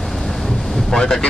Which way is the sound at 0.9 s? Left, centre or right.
Centre.